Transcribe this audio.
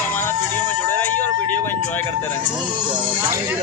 हमारे साथ वीडियो में जुड़े रहिए और वीडियो को एंजॉय करते रहें।